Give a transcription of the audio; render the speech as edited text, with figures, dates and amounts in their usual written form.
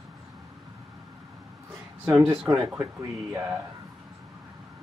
So I'm just going to quickly